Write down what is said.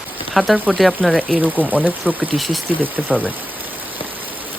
হাঁটার পথে আপনারা এরকম অনেক প্রকৃতি সৃষ্টি দেখতে পাবেন।